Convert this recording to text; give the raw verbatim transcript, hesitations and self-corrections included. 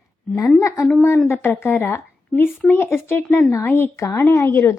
ನನ್ನ ಅನುಮಾನದ ಪ್ರಕಾರ ವಿಸ್ಮಯ ಎಸ್ಟೇಟ್ನ ನಾಯಿ ಕಾಣೆ ಆಗಿರೋದು.